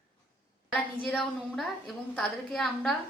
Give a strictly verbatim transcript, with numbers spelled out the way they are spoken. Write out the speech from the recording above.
তারা নিজেরাও নোংরা এবং তাদেরকে আমরা।